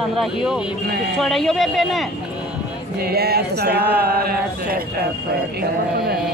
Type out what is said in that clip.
रखियो, छोड़ियो बेबे ने।